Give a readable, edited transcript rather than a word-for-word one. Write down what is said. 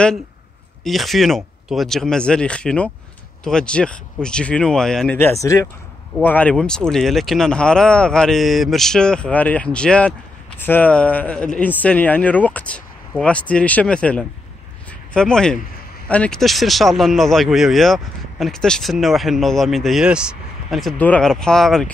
Ixef-inu, tuɣa ǧǧiɣ mazal ixef-inu, tuɣa ǧǧiɣ ujeǧǧif-inu, yeɛni d aɛezri, wa ɣari bu lmes'uliya, lakin nhar-a ɣari mercex, ɣari iḥenjan, fa linsan yeɛni rweqt wa ɣas tiri ca matalan. Fa muhim, ad nektacef in ca Allah Nnaḍur ag wayawya, ad nektacef nnawaḥi n Nnaḍur min dayes, ad negg ddura ɣer rebḥar, ad negg.